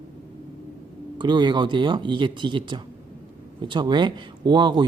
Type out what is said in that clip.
그리고 얘가 어디예요? 이게 D겠죠. 그렇죠? 왜? 5하고